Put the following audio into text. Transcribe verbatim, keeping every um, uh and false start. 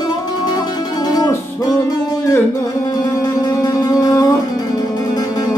Osano jedna.